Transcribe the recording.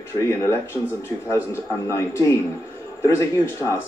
In elections in 2019. There is a huge task.